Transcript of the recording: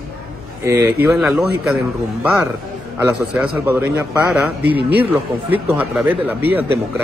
Iba en la lógica de enrumbar a la sociedad salvadoreña para dirimir los conflictos a través de las vías democráticas.